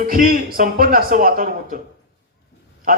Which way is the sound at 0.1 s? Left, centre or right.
Right.